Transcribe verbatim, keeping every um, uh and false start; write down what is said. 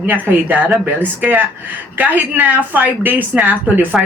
Niya kay Dara Bells. Kaya kahit na five days na, actually five.